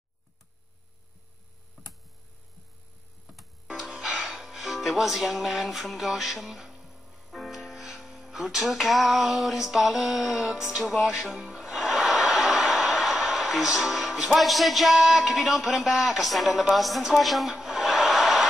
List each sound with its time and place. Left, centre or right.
3.6 s music: centre
10.4 s speech: centre